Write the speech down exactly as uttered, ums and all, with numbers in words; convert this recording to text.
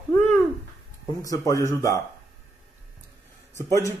Hum, como que você pode ajudar? Você pode